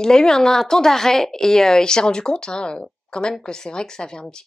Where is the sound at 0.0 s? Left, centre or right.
Left.